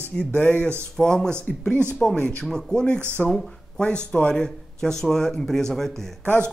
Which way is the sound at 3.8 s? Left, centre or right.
Left.